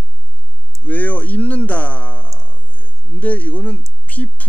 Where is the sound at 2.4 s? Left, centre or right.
Left.